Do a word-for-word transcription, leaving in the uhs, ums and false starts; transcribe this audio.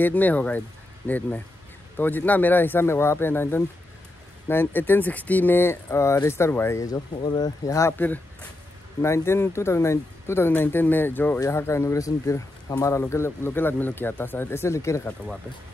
Date में होगा, date में। तो जितना मेरा हिसाब में वहाँ पे nineteen nine eighteen sixty में रजिस्टर हुआ है ये जो। और यहाँ फिर nineteen two thousand nine two thousand nineteen में जो यहाँ का इनॉग्रेशन फिर हमारा लोकल लोकल आदमी लोग किया था शायद, ऐसे लिख के रखा था वहाँ पे।